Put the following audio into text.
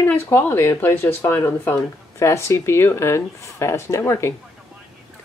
Nice quality, and it plays just fine on the phone. Fast CPU and fast networking.